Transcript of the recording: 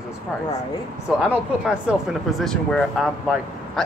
Christ. Right. So I don't put myself in a position where I'm like,